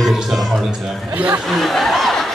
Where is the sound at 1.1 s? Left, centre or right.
Centre.